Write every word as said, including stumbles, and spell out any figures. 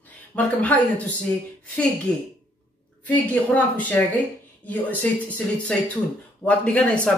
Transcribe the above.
Marka maxaa idin tusiyey? Fiigii fiigii Qur-aanku sheegay iyo saliid saytuun waad dhiganaysaa.